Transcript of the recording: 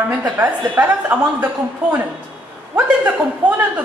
Environmental balance, the balance among the component. What is the component of